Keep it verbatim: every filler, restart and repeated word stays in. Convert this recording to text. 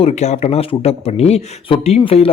ஒரு கேப்டனாக ஸ்டுட் அப் பண்ணி, so team fail.